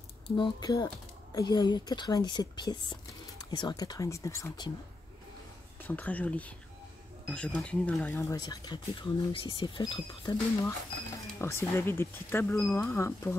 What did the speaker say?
Donc, il y a eu 97 pièces. Elles sont à 99 centimes. Elles sont très jolies. Alors, je continue dans le rayon loisirs créatifs. On a aussi ces feutres pour tableau noir. Alors, si vous avez des petits tableaux noirs, hein, pour